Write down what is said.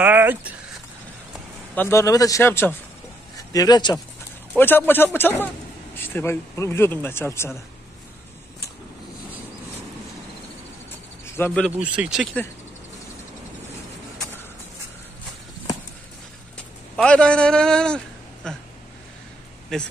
Lan doğru nöbet şey yapacağım. Devre açacağım. O çarpma çarpma çarpma. İşte bak bunu biliyordum ben çarpacağını. Şuradan böyle bu üste gidecek de. Hayır hayır hayır hayır. Neyse.